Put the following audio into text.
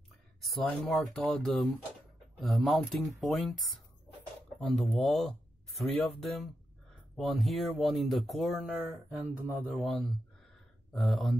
So I marked all the mounting points on the wall, three of them, one here, one in the corner, and another one on